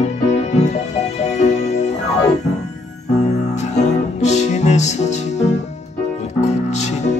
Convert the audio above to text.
당신의 사진 왜 굳이.